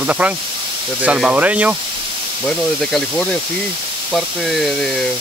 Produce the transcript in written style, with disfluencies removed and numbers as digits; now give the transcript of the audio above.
¿Verdad, Frank? Salvadoreño. Bueno, desde California, sí, parte de